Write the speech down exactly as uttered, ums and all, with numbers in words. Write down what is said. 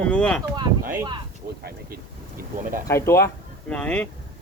รู้อ่ะ ไหนโอ้ยไข่ไม่กิน กินตัวไม่ได้ ไข่ตัว ไหน